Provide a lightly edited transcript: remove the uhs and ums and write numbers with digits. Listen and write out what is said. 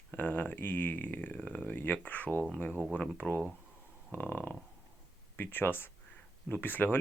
І якщо ми говоримо про під час, ну, після.